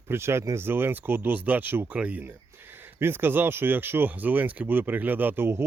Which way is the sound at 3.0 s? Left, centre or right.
Right.